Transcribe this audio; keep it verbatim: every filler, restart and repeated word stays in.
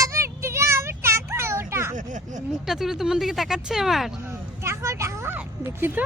মুখটা তুলে তোমার দিকে তাকাচ্ছে আমার। দেখি তো।